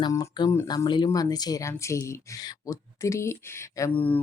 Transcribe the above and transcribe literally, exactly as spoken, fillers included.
നമുക്കും നമ്മളിലും വന്നു ചേരാം ചെയ് ഒത്തിരി.